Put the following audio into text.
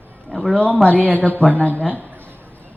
எவ்வளோ மரியாதை பண்ணாங்க.